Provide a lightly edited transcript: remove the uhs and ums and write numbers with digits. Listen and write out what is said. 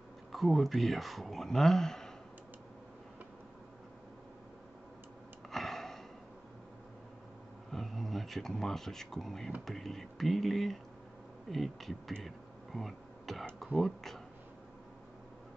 Копия фона. Значит, масочку мы им прилепили. И теперь вот так вот.